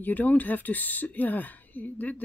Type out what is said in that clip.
You don't have to, yeah,